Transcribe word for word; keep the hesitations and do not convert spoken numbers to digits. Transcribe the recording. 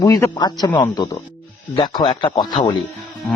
বুঝতে পারছি আমি অন্তত। দেখো একটা কথা বলি।